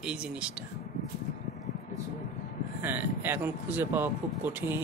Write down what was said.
এই জিনিসটা। হ্যাঁ, এখন খুঁজে পাওয়া খুব কঠিন।